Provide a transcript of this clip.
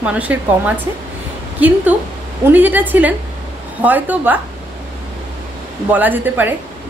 মানুষের কম আছে, কিন্তু উনি যেটা ছিলেন হয়তো বা বলা যেতে পারে।